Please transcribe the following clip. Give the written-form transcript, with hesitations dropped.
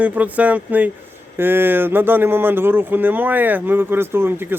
Процентний. На даний момент гороху немає. Ми використовуємо тільки.